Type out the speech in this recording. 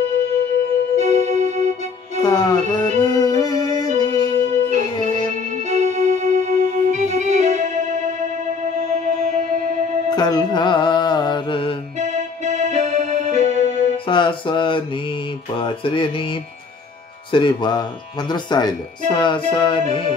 കൽഹാര സ സ നീ പ ചെറിയ നീ ചെറിയ പ മന്ത്രസ്ഥായിൽ സ സ നീ.